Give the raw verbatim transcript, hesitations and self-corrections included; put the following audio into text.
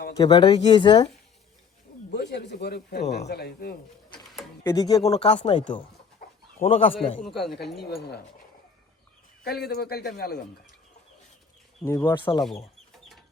কে battery কি হয়েছে? বসে রয়েছে ঘরে, ফ্যান ট্যান চালাই তো। এদিকে কোনো কাজ নাই তো? কোনো কাজ নাই। কোনো কাজ নেই, খালি নিবা ছাড়া। কালকে দেবো, কালকে আমি আলাদা। নির্ভর চালাবো।